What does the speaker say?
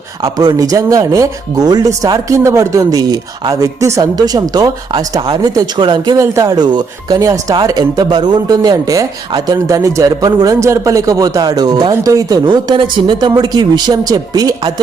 అప్పుడు నిజంగానే gold star కింద పడుతుంది. ఆ వ్యక్తి సంతోషంతో ఆ స్టార్ ని తెచ్చుకోవడానికి వెళ్తాడు. కానీ ఆ స్టార్ ఎంత బరువు ఉంటుంది అంటే అతను దాన్ని జరపను కూడా జరపలేకపోతాడు. దాంతో ఇతను తన చిన్న తమ్ముడికి విషయం చెప్పి అతను